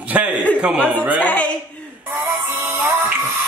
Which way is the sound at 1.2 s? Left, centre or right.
Centre.